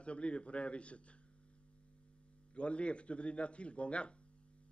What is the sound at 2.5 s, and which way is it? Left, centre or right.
A man's voice, left.